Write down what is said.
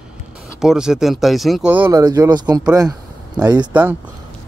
Por $75 yo los compré. Ahí están.